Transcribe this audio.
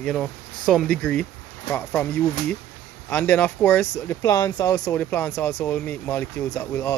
some degree from UV. And then of course the plants also will make molecules that will